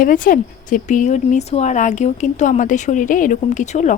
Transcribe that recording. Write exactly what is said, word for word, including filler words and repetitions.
ভেবেছেন যে period miss হওয়ার আগেও কিন্তু আমাদের শরীরে এরকম কিছু?